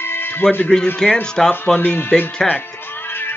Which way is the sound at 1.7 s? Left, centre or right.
Left.